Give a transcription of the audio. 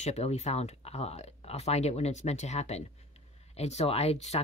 It'll be found. I'll find it when it's meant to happen. And so I stopped.